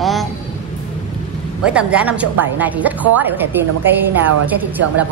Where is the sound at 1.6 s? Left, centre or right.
Centre.